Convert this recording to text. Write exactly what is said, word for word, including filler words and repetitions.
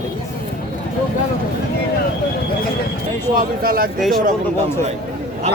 তেইশশো পর্যন্ত বলছে।